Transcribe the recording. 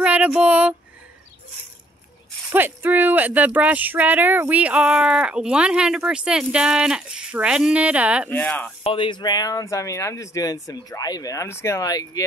Shredabull put through the brush shredder. We are 100% done shredding it up. Yeah. All these rounds, I mean, I'm just doing some driving. I'm just gonna like get